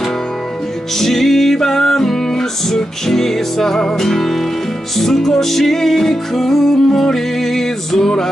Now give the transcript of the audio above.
一番好きさ。少し曇り空。